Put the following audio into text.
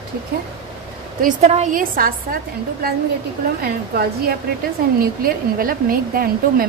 ठीक है, तो इस तरह ये साथ साथ endoplasmic reticulum and Golgi apparatus and nuclear envelope make the.